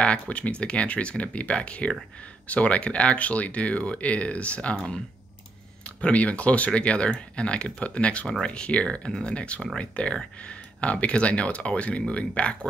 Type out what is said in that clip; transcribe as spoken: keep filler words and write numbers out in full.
Back, which means the gantry is gonna be back here. So what I could actually do is um, put them even closer together, and I could put the next one right here and then the next one right there, uh, because I know it's always gonna be moving backward.